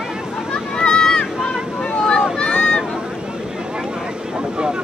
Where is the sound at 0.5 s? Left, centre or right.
Left.